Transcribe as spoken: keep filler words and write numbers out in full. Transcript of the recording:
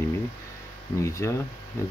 Nimi nigdzie.